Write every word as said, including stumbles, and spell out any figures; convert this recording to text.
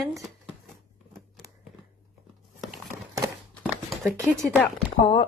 The kitted up part.